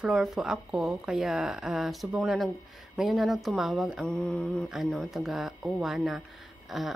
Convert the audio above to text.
Floor po ako, kaya subong na ngayon na lang tumawag ang ano taga OWWA na.